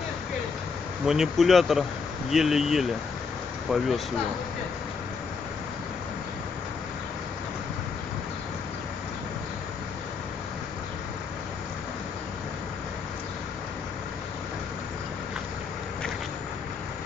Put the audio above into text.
Манипулятор еле-еле повез его.